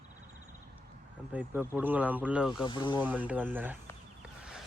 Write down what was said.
அப்போ இப்போ பிடுங்கலாம், புல்ல பிடுங்குவோம்ன்ட்டு வந்தேன்.